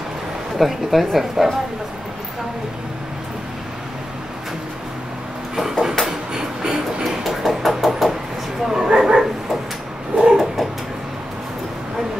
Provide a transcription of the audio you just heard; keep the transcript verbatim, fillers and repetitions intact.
Está, está insertado.